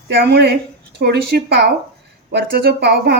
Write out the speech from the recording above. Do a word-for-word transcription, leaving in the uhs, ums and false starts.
त्यामुळे थोडीशी पाव, वरचा जो पाव भाग.